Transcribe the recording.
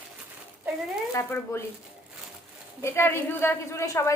তারপর বলি। এটা রিভিউ দেওয়ার কিছু নেই, সবাই।